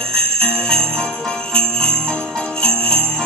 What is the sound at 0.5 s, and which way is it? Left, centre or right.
Jingle bell, centre.